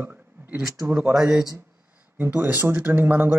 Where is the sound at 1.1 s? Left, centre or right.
Centre.